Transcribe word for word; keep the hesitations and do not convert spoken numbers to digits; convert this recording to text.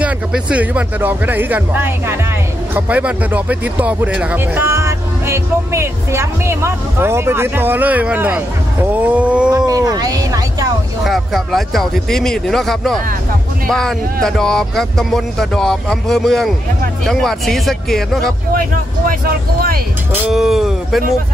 งานกับไปซื้ออยู่บ้านตะดอบก็ได้คือกันบ่ ได้ค่ะได้ เขาไปบ้านตะดอบไปติดต่อผู้ใดล่ะครับ ติดต่อไอ้กลุ่มมีดเสียงมีหมด โอ้ไปติดต่อเลยวันเถอะโอ้ มันมีหลายหลายเจ้าอยู่ ครับครับหลายเจ้าที่ตีมีดนี่เนาะครับเนาะ อ่าขอบคุณเลย บ้านตะดอบครับตำบลตะดอบอำเภอเมือง จังหวัดศรีสะเกษเนาะครับ กล้วยเนาะกล้วยโซลกล้วย เออเป็นหมู่